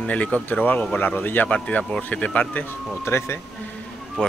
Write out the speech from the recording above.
Helicóptero o algo con la rodilla partida por 7 partes o 13, pues.